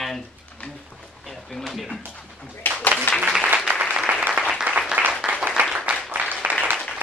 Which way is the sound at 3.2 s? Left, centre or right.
Centre.